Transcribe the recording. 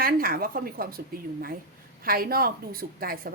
นั้นถามว่าเขามีความสุขดีอยู่ไหม ภายนอกดูสุขกายสบาย